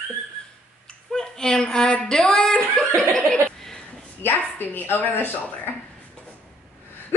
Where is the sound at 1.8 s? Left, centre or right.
Left.